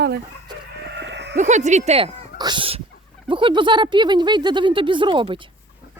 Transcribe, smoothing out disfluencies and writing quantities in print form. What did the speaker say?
Виходь звідти! Кш! Виходь, бо зараз півень вийде, да він тобі зробить.